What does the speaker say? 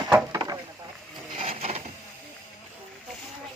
ด้วยนะครับ